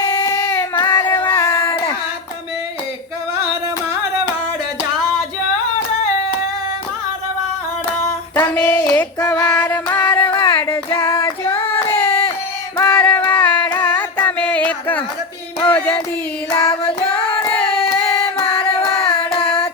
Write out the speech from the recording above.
મારવાડા. તમે એકવાર મારવાડ જાજો રે મારવાડા. તમે એકવાર મારવાડ જાજો રે મારવાડા. તમે એક મોજડી લાવજો રે મારવાડા.